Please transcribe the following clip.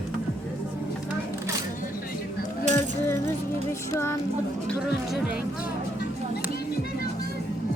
Gördüğünüz gibi şu an bu turuncu renk.